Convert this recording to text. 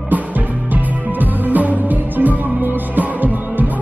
잘은 모르겠지만 멋있다고 하는.